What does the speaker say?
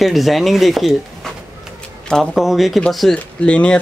Designing देखिए, आप कहोगे कि बस लेनी है।